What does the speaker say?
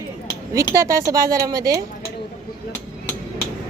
विकतात असं बाजारामध्ये?